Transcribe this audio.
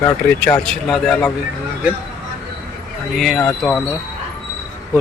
Battery चार्जला द्यायला लागेल. आणि आता आलं.